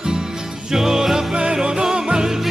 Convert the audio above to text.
Llora pero no.